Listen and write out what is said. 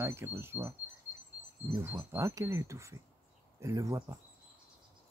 Qui reçoit, ne voit pas qu'elle est étouffée. Elle ne le voit pas.